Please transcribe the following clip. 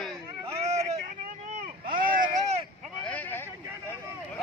Bharat.